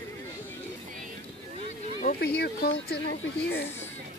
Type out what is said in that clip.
Over here, Colton, over here.